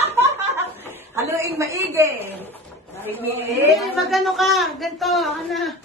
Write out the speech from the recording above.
Haluing maigi. Sige. Hindi, magano ka. Ganito, ano.